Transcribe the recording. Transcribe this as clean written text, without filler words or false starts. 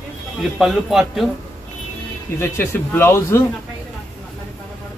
ఇది పళ్ళు పార్ట్, ఇది వచ్చేసి బ్లౌజ్.